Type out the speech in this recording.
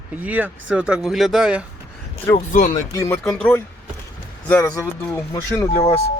Є, все отак виглядає. Трьохзонний клімат-контроль. Зараз заведу машину для вас.